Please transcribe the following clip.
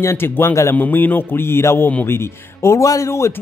Nti eggwanga lammwe mulina okuliyiirawo omubiri. Olwaleero.